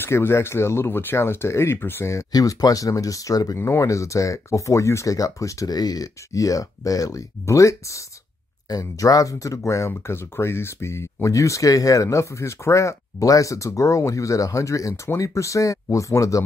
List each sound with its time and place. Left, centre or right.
0.0 s speech: left
2.3 s speech: left
3.5 s speech: left
8.6 s speech: left